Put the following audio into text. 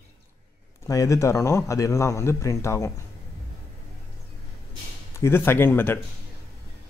நான் எது தரனோ அது எல்லாம் வந்து பிரிண்ட் ஆகும். இது செகண்ட் மெத்தட்.